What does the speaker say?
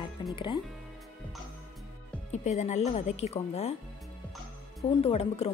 Add பண்ணிக்கிறேன். இப்போ இதை நல்லா வதக்கிக்கோங்க. பூண்டு உடம்புக்கு.